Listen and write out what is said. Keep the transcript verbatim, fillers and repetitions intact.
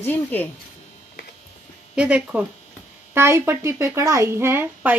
जी इनके। ये देखो टाई पट्टी पे कढ़ाई है, पाई।